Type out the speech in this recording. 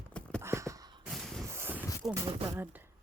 Ah. Oh my God.